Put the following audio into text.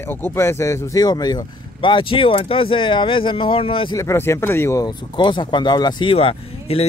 Ocúpese de sus hijos, me dijo. Va, chivo, entonces a veces mejor no decirle, pero siempre le digo sus cosas cuando habla así, va. Y le